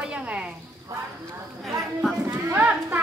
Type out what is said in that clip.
ยังไง